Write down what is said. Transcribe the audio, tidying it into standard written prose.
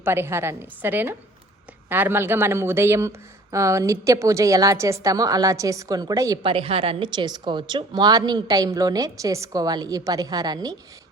పరిహారాన్ని, సరేనా? నార్మల్గా మనం ఉదయం నిత్య పూజ ఎలా చేస్తామో అలా చేసుకొని కూడా ఈ పరిహారాన్ని చేసుకోవచ్చు. మార్నింగ్ టైంలోనే చేసుకోవాలి ఈ పరిహారాన్ని.